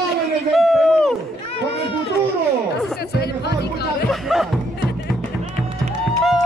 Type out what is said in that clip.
Jóvenes del Perú, con el futuro. Das ist jetzt eine Party gerade.